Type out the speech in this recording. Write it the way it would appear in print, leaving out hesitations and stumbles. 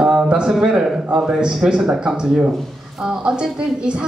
Doesn't matter the situation that come to you. 어쨌든 이